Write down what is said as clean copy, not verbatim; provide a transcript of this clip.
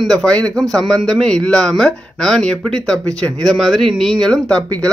இந்த ஃபைனுக்கும் சம்பந்தமே இல்லாமல் நான் எப்படி தப்பிச்சேன், இதை மாதிரி நீங்களும் தப்பிக்கலாம்.